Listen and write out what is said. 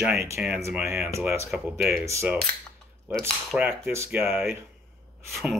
Giant cans in my hands the last couple of days. So let's crack this guy from